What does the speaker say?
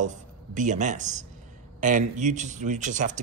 BMS. And we just have to